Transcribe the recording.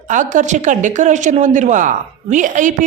ಆಕರ್ಷಕ ಡೆಕೋರೇಷನ್ ಹೊಂದಿರುವ ವಿಐಪಿ.